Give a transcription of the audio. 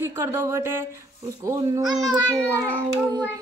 ठीक कर दो बेटे उसको। नो देखो वहाँ।